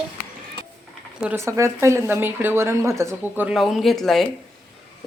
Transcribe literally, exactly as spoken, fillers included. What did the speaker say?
तर सगळ्यात पहिल्यांदा मी इकडे वरण भाताचा कुकर लावून घेतला आहे.